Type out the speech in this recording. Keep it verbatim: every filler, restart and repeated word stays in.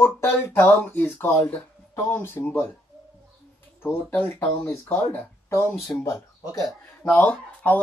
Total term is called term symbol. Total term is called term symbol. Okay. Now how